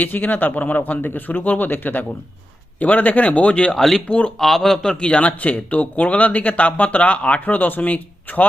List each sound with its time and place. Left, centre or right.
0.0 s speech: left
3.8 s speech: centre; by 8.4 s left